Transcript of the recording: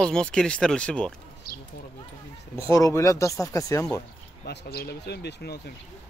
Oz-moz kelishtirilishi bor. Buxoro bo'yicha kelishtirib. Buxoro bo'ylab доставка si ham bor. Boshqa joylar bo'lsa 15 million so'm.